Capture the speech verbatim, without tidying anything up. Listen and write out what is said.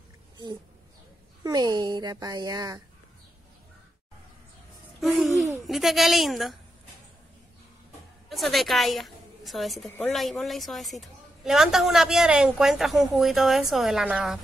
Mira para allá. ¿Viste qué lindo? No se te caiga. Suavecito, ponlo ahí, ponlo ahí suavecito. Levantas una piedra y encuentras un juguito de eso de la nada.